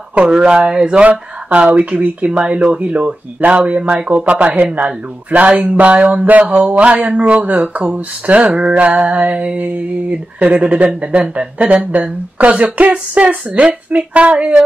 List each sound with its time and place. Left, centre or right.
0.1 s speech: right